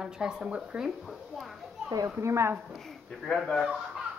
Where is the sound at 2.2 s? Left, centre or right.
Right.